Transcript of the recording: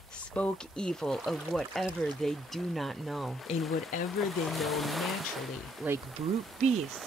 Spoke evil of whatever they do not know, and whatever they know naturally, like brute beasts.